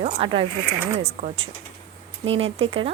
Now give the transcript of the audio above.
ఆ dry fruits అనేవి వేసుకోవచ్చు. నేనైతే ఇక్కడ.